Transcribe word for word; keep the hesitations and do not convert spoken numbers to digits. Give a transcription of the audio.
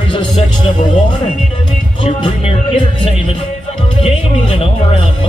Section number one, it's your premier entertainment, gaming, and all-around.